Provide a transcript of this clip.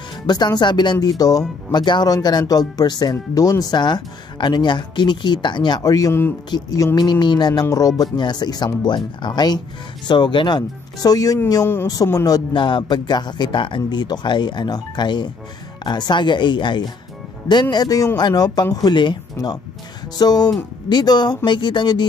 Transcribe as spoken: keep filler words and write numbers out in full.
Basta ang sabi lang dito, magkakaroon ka ng twelve percent dun sa ano niya, kinikita niya or yung, yung minimina ng robot niya sa isang buwan. Okay? So, ganon. So, yun yung sumunod na pagkakakitaan dito kay ano, kay uh, Saga A I. Then, ito yung ano, panghuli, no? So, dito, makikita nyo dito.